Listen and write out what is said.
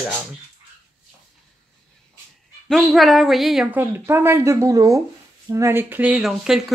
Donc voilà, vous voyez, il y a encore pas mal de boulot. On a les clés dans quelques